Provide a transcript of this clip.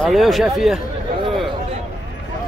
Valeu, chefia.